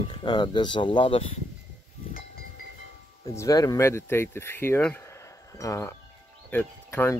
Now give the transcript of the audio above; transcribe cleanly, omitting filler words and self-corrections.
There's a lot of, it's very meditative here. It kind